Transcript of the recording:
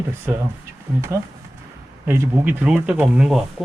됐어요. 지금 보니까 이제 모기 들어올 데가 없는 것 같고.